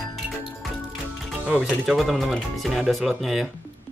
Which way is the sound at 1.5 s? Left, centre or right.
Centre.